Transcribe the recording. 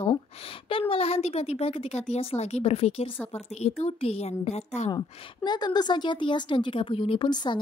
Dan malahan tiba-tiba ketika Tias lagi berpikir seperti itu, Dian datang. Nah, tentu saja Tias dan juga Bu Yuni pun sangat